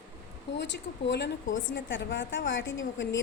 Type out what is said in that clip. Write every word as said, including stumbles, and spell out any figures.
పూజకు పూలను కోసిన తర్వాత వాటిని ఒక.